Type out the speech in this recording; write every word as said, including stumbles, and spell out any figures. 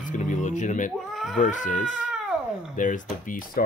It's gonna be legitimate versus. There's the V-Star.